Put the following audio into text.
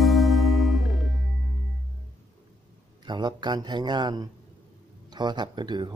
สำหรับการใช้งาน โทรศัพท์มือถือ